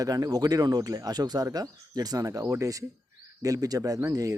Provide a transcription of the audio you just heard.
కానీ 1-2 ఓట్లే Ashok Sarka Judson అన్నకా ఓటేసి గెలిపించే ప్రయత్నం చేయరు.